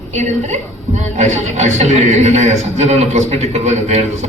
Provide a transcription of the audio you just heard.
ಏನಂದ್ರೆ ಆಕ್ಚುಲಿ ನಿನ್ನೆ ಸಂಜೆ ನಾನು ಪ್ರೆಸ್ ಮೀಟಿಂಗ್ ಕರೆದಾಗ ಅದೇ ಹೇಳಿದ್ರು.